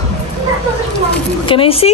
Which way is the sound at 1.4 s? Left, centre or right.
Centre.